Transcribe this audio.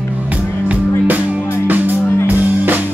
(no speech)